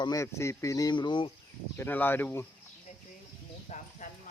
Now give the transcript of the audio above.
แม่ FC ปีนี้ไม่รู้เป็นอะไรดู ได้ซื้อหมูสามชั้นมา